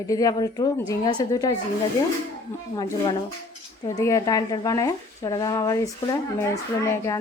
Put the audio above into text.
এটি দিয়ে আবার একটু ঝিঙ্গা আছে দুইটা, ঝিঙ্গা দিয়ে মাছ ঝোল বানাবো। তো এদিকে ডাল টাল বানিয়ে চলে গেলাম আবার স্কুলে, মেয়েকে।